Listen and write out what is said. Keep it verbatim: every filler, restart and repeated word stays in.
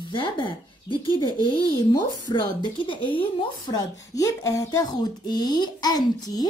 دي كده إيه؟ مفرد. ده كده إيه؟ مفرد. يبقى هتاخد إيه؟ انتي.